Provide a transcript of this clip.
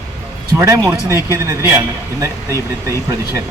ചുവടെ മുറിച്ചു നീക്കിയതിനെതിരെയാണ് ഇന്നത്തെ ഇവിടുത്തെ ഈ പ്രതിഷേധം.